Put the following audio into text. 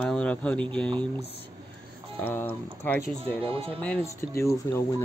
My Little Pony Games cartridge data, which I managed to do with an old Windows.